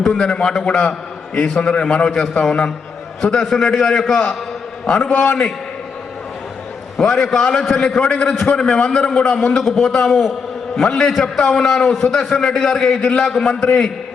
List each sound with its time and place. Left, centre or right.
0.0 s a man's voice: centre
5.0 s a man's voice: left
7.0 s a man's voice: centre
9.6 s a man's voice: centre
13.5 s a man's voice: centre